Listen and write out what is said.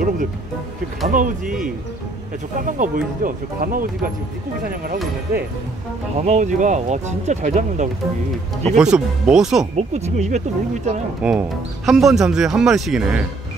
여러분들, 저 가마우지, 저 까만 거 보이시죠? 저 가마우지가 지금 물고기 사냥을 하고 있는데, 가마우지가 와 진짜 잘 잡는다 물고기. 입에 벌써 먹었어? 먹고 지금 입에 또 물고 있잖아요. 한 번 잠수에 한 마리씩이네.